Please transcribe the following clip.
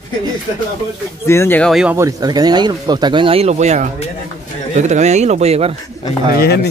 Sí, han llegado ahí, va, Boris. Hasta que vengan ahí, los voy a... Hasta que vengan ahí, los voy a llevar. Ahí vienen.